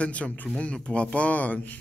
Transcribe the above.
Somme. Tout le monde ne pourra pas.